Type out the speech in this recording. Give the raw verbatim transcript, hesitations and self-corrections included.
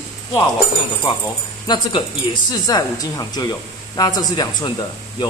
挂网用的挂钩。那这个也是在五金行就有。那这是两寸的，有。